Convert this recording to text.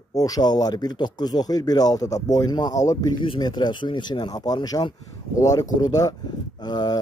O uşaqları biri 9-da oxuyur, biri 6-da. Boynuma alıb bir 100 metrə suyun içindən aparmışam. Onları quruda.